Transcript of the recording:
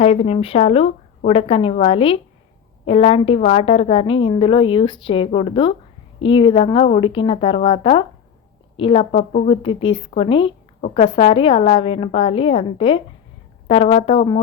5 నిమిషాలు ఉడకనివ్వాలి. ఎలాంటి వాటర్ కానీ ఇందులో యూస్ చేయకూడదు. ఈ విధంగా ఉడికిన తర్వాత ఇలా పప్పు గుత్తి తీసుకొని ఒకసారి అలా వెనపాలి, అంతే. తర్వాత.